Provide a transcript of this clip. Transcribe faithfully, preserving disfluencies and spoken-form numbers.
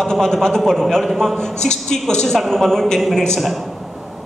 பார்த்து பார்த்து பார்த்து போடணும். எவ்வளோ தெரியுமா? Sixty questions attend பண்ணணும் டென் மினிட்ஸில்.